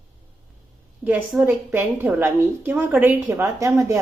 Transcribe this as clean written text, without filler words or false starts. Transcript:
गॅसवर एक पॅन ठेवला मी, किंवा कढई ठेवा, त्यामध्ये.